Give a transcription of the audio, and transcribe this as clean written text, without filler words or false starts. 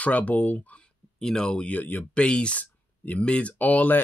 Treble, you know, your bass, your mids, all that.